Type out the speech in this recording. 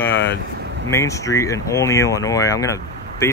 Main Street in Olney, Illinois. I'm gonna